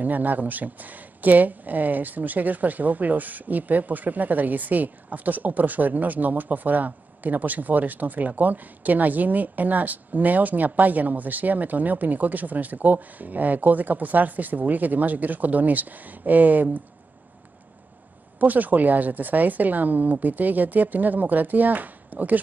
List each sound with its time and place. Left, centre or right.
0.0 s speech: right
18.4 s speech: right